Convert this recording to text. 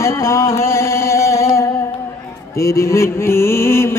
है, तेरी मिट्टी।